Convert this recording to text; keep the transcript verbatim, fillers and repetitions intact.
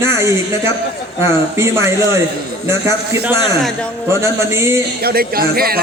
หน้าอีกนะครับอ่าปีใหม่เลยนะครับ คิดว่าเพราะฉะนั้นวันนี้ เจ้าได้จองแค่ อ่าก็ขอ